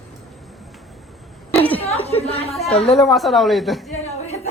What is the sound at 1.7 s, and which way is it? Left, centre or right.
Speech, centre.